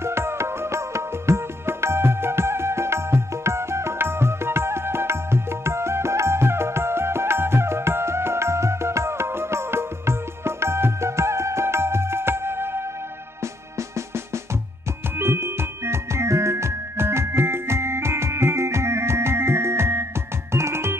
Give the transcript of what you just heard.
(no speech)